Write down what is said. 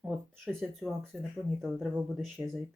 От, щось я цю акцію не помітила, треба буде ще зайти.